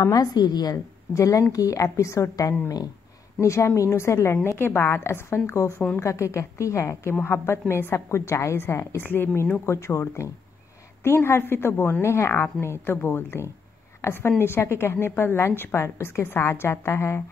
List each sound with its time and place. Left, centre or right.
0.0 s a woman's voice: left
1.1 s a woman's voice: left